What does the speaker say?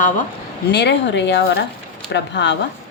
ನೆರೆಹೊರೆಯವರ ಪ್ರಭಾವ.